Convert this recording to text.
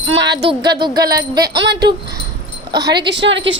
মা দুর্গা দুর্গা লাগবে। ও মা একটু হরে কৃষ্ণ হরে কৃষ্ণ।